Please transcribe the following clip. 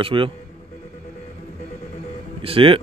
Wheel. You see it?